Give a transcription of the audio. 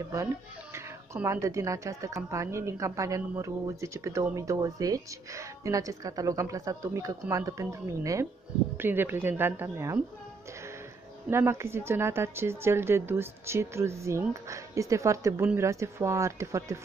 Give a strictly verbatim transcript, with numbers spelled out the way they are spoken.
Comandă din această campanie, din campania numărul zece pe două mii douăzeci. Din acest catalog am plasat o mică comandă pentru mine, prin reprezentanta mea. Mi-am achiziționat acest gel de dus Citrus Zinc. Este foarte bun, miroase foarte, foarte